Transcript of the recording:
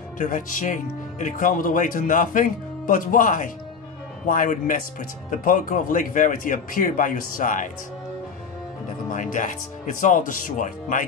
The red chain, it crumbled away to nothing? But why? Why would Mesprit, the Pokemon of Lake Verity, appear by your side? Never mind that. It's all destroyed. My